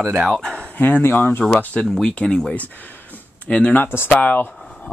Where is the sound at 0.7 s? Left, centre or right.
Left.